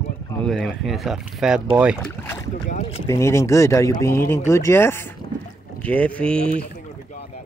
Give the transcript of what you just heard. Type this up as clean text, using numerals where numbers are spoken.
Look at him, he's a fat boy. Been eating good. Are you been eating good, Jeff? Jeffy.